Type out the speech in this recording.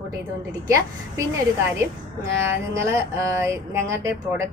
ചെയ്തുകൊണ്ടിരിക്കുക. പിന്നെ ഒരു കാര്യം, നിങ്ങൾ ഞങ്ങളുടെ പ്രോഡക്റ്റ്.